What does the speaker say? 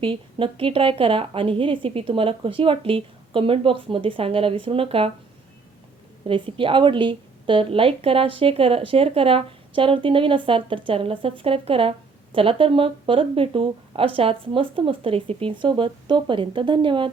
नक्की ट्राय करा आणि ही रेसिपी तुम्हाला कशी वाटली कमेंट बॉक्समध्ये सांगायला विसरू नका. रेसिपी आवडली तर लाईक करा, शेअर करा. चॅनलवरती नवीन असाल तर चॅनलला सबस्क्राईब करा. चला तर मग परत भेटू अशाच मस्त मस्त रेसिपींसोबत. तोपर्यंत धन्यवाद.